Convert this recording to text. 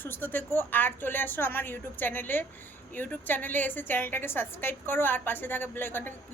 সুস্থ থেকো। আর চলে আসো আমার ইউটিউব চ্যানেলে। ইউটিউব চ্যানেলে এসে চ্যানেলটাকে সাবস্ক্রাইব করো আর পাশে থাকা বেল আইকনটাকে।